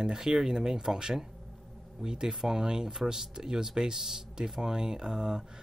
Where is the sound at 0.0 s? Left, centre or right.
Centre.